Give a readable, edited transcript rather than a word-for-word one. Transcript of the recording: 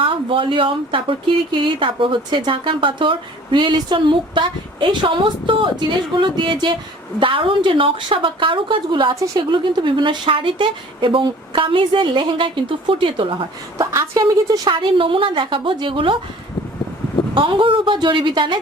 Volume, তারপর কিরিকিরি, তারপর হচ্ছে ঝাড়খান পাথর, রিয়েল স্টোন, মুক্তা, এই সমস্ত জিনিসগুলো দিয়ে যে দারুণ যে নকশা বা কারুকাজগুলো আছে সেগুলো কিন্তু বিভিন্ন শাড়িতে এবং কামিজের লেহেঙ্গায় কিন্তু ফুটিয়ে তোলা হয়। তো আজকে আমি কিছু শাড়ির নমুনা দেখাবো যেগুলো অঙ্গরূপা জরিবিতানে।